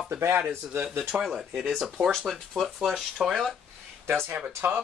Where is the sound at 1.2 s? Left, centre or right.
Centre.